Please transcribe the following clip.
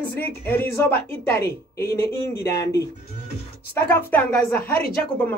League eriizooba Italy eine England. Kitakakutangaza Harry Jacob.